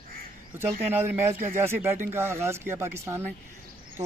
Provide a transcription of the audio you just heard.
तो चलते हैं नाज़रीन मैच के। जैसे ही बैटिंग का आगाज़ किया पाकिस्तान ने। तो।